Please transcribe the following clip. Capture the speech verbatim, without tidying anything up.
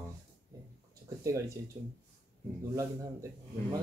네, 그쵸. 그때가 이제 좀 음. 놀라긴 하는데 웬만한.